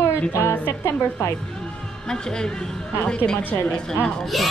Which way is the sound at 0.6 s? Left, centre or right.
Left.